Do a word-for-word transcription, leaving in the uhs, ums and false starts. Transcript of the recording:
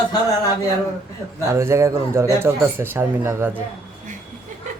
আর ওই জায়গায় কোন জরগা চলতেছে শারমিনার রাজে।